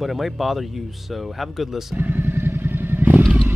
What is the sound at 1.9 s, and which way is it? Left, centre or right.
Vehicle, right.